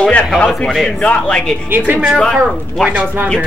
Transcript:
How could you not like it? It's in Mario Kart. Wait, no, it's not. You